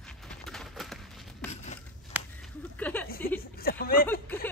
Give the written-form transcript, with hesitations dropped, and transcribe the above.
もう一回やっていい？ダメ。